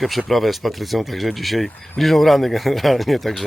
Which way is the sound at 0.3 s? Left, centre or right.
Centre.